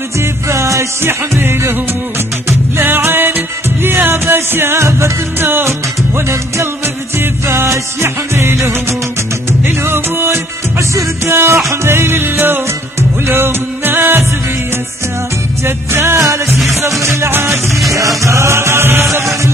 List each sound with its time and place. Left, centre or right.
0.2 s music: right
2.8 s music: right
15.6 s music: right
16.4 s music: centre
17.2 s music: right
17.9 s music: right